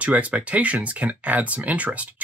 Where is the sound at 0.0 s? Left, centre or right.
Right.